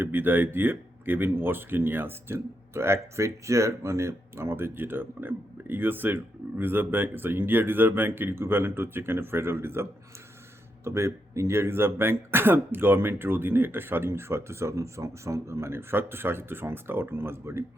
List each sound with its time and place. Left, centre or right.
0.0 s speech: right
10.8 s speech: right